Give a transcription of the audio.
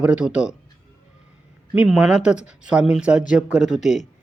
होतं. मी मनातच स्वामींचा जप करत होते.